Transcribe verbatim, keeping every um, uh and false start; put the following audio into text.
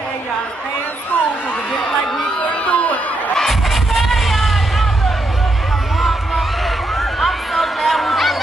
Hey, y'all, stay in school because a bitch like me couldn't do it. Hey, y'all, y'all look good in a motherfucker. I'm so glad we